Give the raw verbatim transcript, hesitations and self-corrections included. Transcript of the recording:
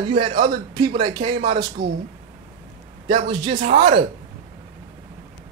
You had other people that came out of school that was just hotter.